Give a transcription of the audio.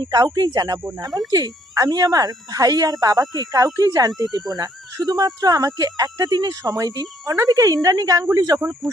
কাউকেই জানাবো না, এমনকি আমি আমার ভাই আর বাবাকে কাউকেই জানতে দেব না। শুধুমাত্র আমাকে একটা দিনের সময় দিন। অন্যদিকে ইন্দ্রাণী গাঙ্গুলি যখন